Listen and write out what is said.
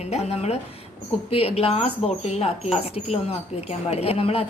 നമ്മൾ കുപ്പി ഗ്ലാസ് ബോട്ടിലാക്കി, പ്ലാസ്റ്റിക്കിലൊന്നും ആക്കി വെക്കാൻ പാടില്ല. നമ്മൾ.